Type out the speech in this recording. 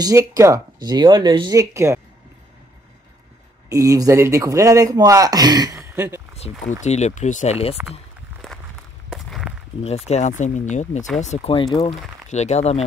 Géologique. Et vous allez le découvrir avec moi. C'est le côté le plus à l'est. Il me reste 45 minutes, mais tu vois, ce coin-là, je le garde en mémoire.